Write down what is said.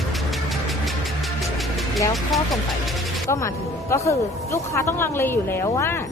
แล้วข้อสงสัยก็มาถึงก็คือลูกค้าต้องลังเลอยู่แล้วว่า